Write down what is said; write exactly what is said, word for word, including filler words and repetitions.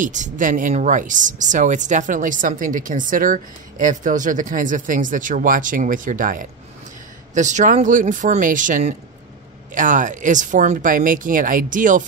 Than in rice. So it's definitely something to consider if those are the kinds of things that you're watching with your diet. The strong gluten formation uh, is formed by making it ideal.